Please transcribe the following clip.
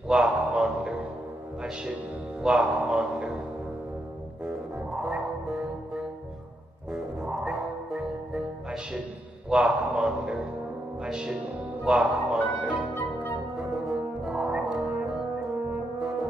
Walk on earth. I should walk on earth. I should walk on earth. I should walk on earth.